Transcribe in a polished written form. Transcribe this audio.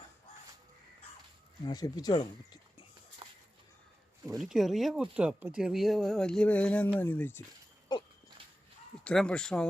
നശിപ്പിച്ചു കളഞ്ഞു കുത്തി. ഒരു ചെറിയ കുത്ത്, അപ്പം ചെറിയ വലിയ വേദനയൊന്നും അനുഭവിച്ചില്ല. ഇത്രയും പ്രശ്നമാവും.